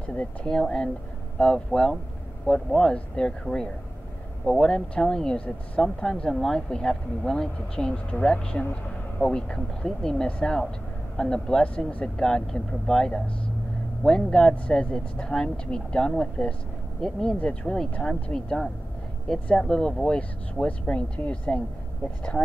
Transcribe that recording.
To the tail end of, well, what was their career. But what I'm telling you is that sometimes in life we have to be willing to change directions, or we completely miss out on the blessings that God can provide us. When God says it's time to be done with this, it means it's really time to be done. It's that little voice whispering to you saying, it's time.